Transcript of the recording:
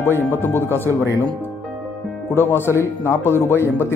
ரூபாய் 89 காசுகள் வரையிலும், குடவாசலில் 40 ரூபாய் 80.